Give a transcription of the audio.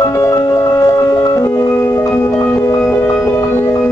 (no speech)